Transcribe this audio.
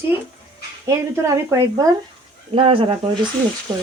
এর ভিতরে আমি কয়েকবার লাড়াচাড়া করে দিচ্ছি, মিক্স করে।